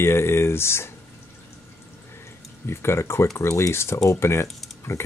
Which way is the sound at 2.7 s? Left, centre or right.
Left.